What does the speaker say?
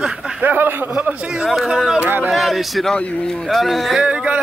Yeah, hold on, hold on. Cheese one coming over. Gotta have this shit on you when you want cheese. Yeah, you gotta.